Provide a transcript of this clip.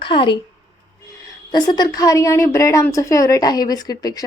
खारी. तसं तर खारी आणि ब्रेड आमचं फेवरेट आहे बिस्किटपेक्षा.